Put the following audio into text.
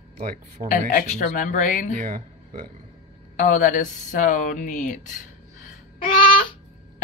Like formations. An extra membrane? Yeah, but... Oh, that is so neat.